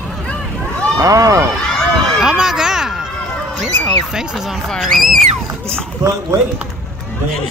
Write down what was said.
Oh. Oh my God. His whole face was on fire. But wait, there's